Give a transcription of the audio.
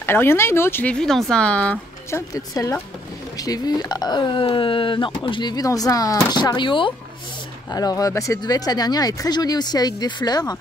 Alors il y en a une autre, je l'ai vue dans un... Tiens, peut-être celle-là. Je l'ai vue... Non, je l'ai vue dans un chariot. Alors, ça devait être la dernière, elle est très jolie aussi avec des fleurs.